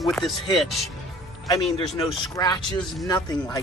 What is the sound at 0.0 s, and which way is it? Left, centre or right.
A woman's voice, centre.